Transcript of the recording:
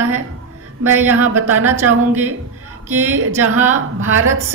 है। मैं यहाँ बताना चाहूँगी कि जहाँ भारत।